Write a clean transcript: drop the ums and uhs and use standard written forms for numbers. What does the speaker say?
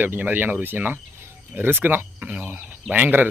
அப்படிங்கிற மாதிரியான ஒரு விஷயம் தான். ரிஸ்க்கு தான், பயங்கர.